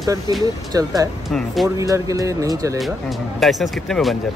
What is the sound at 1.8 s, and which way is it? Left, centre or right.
Speech, centre.